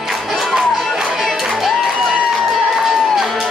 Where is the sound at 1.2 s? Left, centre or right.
Centre.